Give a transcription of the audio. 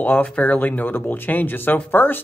Of fairly notable changes. So first